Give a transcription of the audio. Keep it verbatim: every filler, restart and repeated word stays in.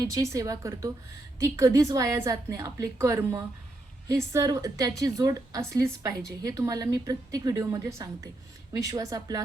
जी सेवा करतो ती कधीच वाया जात नाही. आपले कर्म हे सर्व त्याची जोड असलीच पाहिजे, हे तुम्हाला मी प्रत्येक व्हिडिओमध्ये सांगते. विश्वास आपला.